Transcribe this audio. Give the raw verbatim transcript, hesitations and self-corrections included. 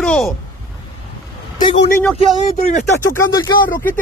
Tengo un niño aquí adentro y me estás chocando el carro. ¿Qué te